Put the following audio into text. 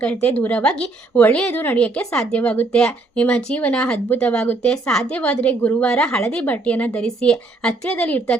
ದೂರವಾಗಿ ಒಳ್ಳೆಯದು ನಡೆಯೋಕ್ಕೆ ಸಾಧ್ಯವಾಗುತ್ತೆ. ನಿಮ್ಮ ಜೀವನ ಅದ್ಭುತವಾಗುತ್ತೆ. ಸಾಧ್ಯವಾದರೆ ಗುರುವಾರ ಹಳದಿ ಬಟ್ಟೆಯನ್ನು ಧರಿಸಿ ಹತ್ತಿರದಲ್ಲಿ.